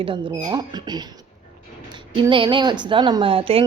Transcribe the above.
வந்துடுவோம். இந்த எண்ணெயை வச்சு தான் நம்ம தேங்காய்.